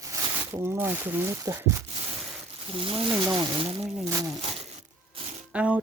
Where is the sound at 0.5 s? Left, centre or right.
Right.